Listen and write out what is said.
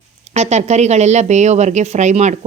ಆ ತರಕಾರಿಗಳೆಲ್ಲ ಬೇಯೋವರೆಗೆ ಫ್ರೈ ಮಾಡ್ಕೊಂಡು.